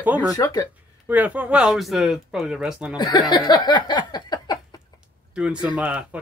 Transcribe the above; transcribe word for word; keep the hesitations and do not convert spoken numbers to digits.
Foamer. You shook it. We got a foam. Well, it was the probably the wrestling on the ground. Doing some uh,